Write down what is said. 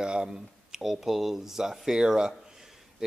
Opel Zafira.